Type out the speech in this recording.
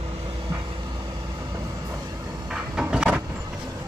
(no speech)